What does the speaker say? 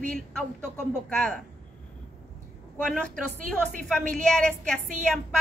Autoconvocada, con nuestros hijos y familiares que hacían